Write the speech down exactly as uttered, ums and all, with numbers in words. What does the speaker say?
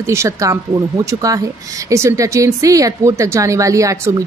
प्रतिशत काम पूर्ण हो चुका है। इस इंटरचेंज से एयरपोर्ट तक जाने वाली आठ सौ मीटर।